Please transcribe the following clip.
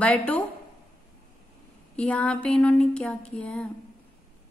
By 2। यहाँ पे इन्होंने क्या किया है?